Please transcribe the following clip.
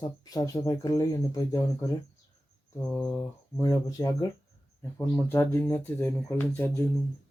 સાફ સફાઈ કરી લઈએ અને પછી જવાનું ઘરે. તો મળ્યા પછી આગળ. ને ફોનમાં ચાર્જિંગ નથી તો એનું કરી લઈએ ચાર્જિંગનું.